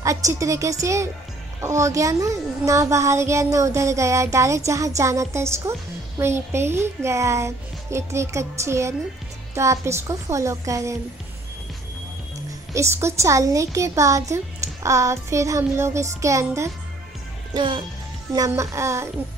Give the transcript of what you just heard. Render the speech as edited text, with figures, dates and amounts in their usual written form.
अच्छी तरीके से हो गया ना, ना बाहर गया ना उधर गया, डायरेक्ट जहाँ जाना था इसको वहीं पे ही गया है। ये ट्रिक अच्छी है ना, तो आप इसको फॉलो करें। इसको चालने के बाद फिर हम लोग इसके अंदर नमक।